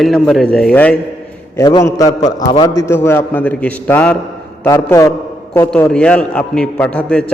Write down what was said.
নাম্বারের জায়গায়, এবং তারপর আবার দিতে হবে আপনাদেরকে স্টার, তারপর কত রিয়াল আপনি পাঠাতে।